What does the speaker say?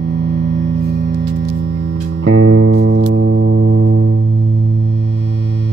(no speech)